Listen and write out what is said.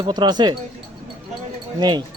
পত্র আছে? নেই।